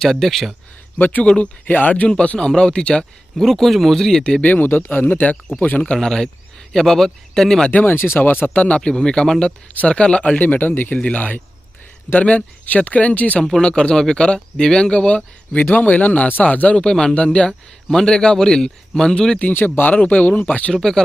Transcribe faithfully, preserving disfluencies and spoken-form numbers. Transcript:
अध्यक्ष बच्चू कडू हे आठ जूनपासून अमरावतीच्या गुरुकुंज मोझरी येथे बेमुदत अन्नत्याग उपोषण करणार आहेत. याबाबत त्यांनी माध्यमांशी संवाद साधताना आपली भूमिका मांडत सरकारला अल्टिमेटम देखील दिला आहे. दरम्यान शेतकऱ्यांची संपूर्ण कर्जमाफी करा, दिव्यांग व विधवा महिलांना सहा हजार रुपये मानधन द्या, मनरेगावरील मंजुरी तीनशे बारा रुपयेवरून पाचशे रुपये करा.